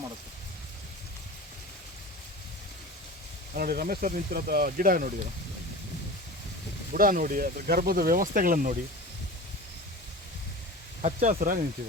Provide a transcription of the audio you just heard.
ಮಾಡುತ್ತೆ. ನೋಡಿ, ರಮೇಶ್ ಸರ್ ನಿಂತಿರೋದು ಗಿಡ ನೋಡಿದ್ರ, ಬುಡ ನೋಡಿ, ಅದ್ರ ಗರ್ಭದ ವ್ಯವಸ್ಥೆಗಳನ್ನು ನೋಡಿ, ಹಚ್ಚ ಹಸಿರಾಗಿ ನಿಂತಿದೆ.